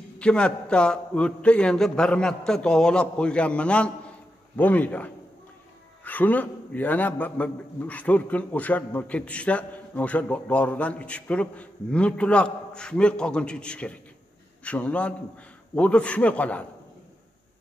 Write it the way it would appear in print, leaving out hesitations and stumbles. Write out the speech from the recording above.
Ikki marta o'tdi, endi bir marta davolab qo'ygan bilan bo'lmaydi. Shuni yana 3-4 kun o'sha ketishda o'sha doridan ichib turib, mutlaq tushmay qolguncha ichish kerak. Tushunarlimi? O'zi tushmay qoladi.